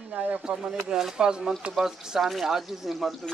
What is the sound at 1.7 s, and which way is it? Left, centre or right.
Speech, centre.